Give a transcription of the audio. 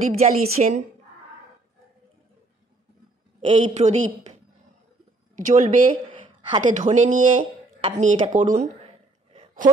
জ্বালিয়েছেন, এই প্রদীপ জ্বলবে, হাতে ধনে নিয়ে আপনি এটা করুন।